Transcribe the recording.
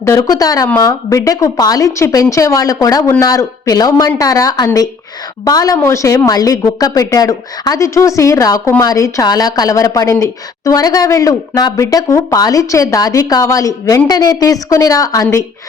దొరుకుతారమ్మా, బిడ్డకు పాలిచ్చి పెంచేవాళ్లు కూడా ఉన్నారు, పిలవమంటారా అంది. బాలమోషే మళ్లీ గుక్క పెట్టాడు. అది చూసి రాకుమారి చాలా కలవరపడింది. త్వరగా వెళ్ళు, నా బిడ్డకు పాలిచ్చే దాది కావాలి, వెంటనే తీసుకునిరా అంది.